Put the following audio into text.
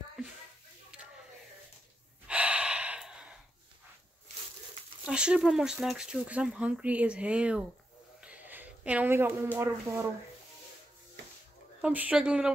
I should have brought more snacks too, because I'm hungry as hell. And I only got one water bottle. I'm struggling.